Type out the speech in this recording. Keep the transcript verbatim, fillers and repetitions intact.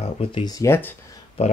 with these yet, but